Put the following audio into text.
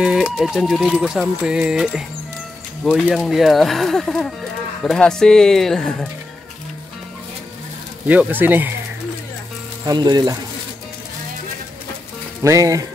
Ecan Juni juga sampai. Goyang dia. Berhasil. Yuk ke sini. Alhamdulillah. Nih.